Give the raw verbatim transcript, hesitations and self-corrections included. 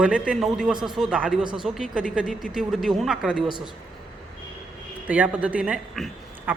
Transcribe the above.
भले ते नऊ दिवस असो, दहा दिवस असो की कधी कधी तिथी वृद्धी होऊन अकरा दिवस असो. तर या पद्धतीने.